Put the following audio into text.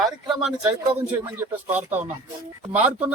కార్యక్రమాన్ని జయప్రదం చేయమని చెప్పేసి కోరుతా ఉన్నాం. మారుతున్న.